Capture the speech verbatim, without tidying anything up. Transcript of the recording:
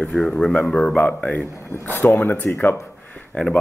If you remember, about a storm in a teacup and about.